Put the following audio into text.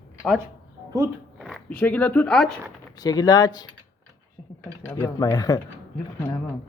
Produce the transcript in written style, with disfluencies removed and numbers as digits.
Aç. Tut. Bir şekilde tut, aç. Bir şekilde aç. Yırtma ya. Yırtma ya.